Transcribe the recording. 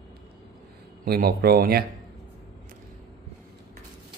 11 Pro nha.